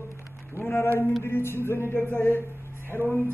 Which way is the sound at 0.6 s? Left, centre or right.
Left.